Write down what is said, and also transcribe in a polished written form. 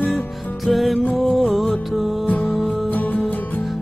Tse moto.